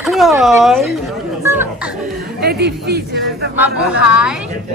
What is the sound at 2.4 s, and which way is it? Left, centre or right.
A man's voice, right.